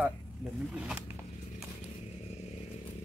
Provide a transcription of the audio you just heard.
Let me.